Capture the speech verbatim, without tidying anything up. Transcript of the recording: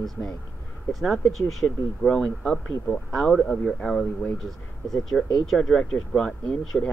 Make. It's not that you should be growing up people out of your hourly wages, it's that your H R directors brought in should have